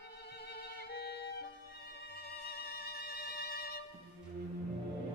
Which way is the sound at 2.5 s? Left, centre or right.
Left.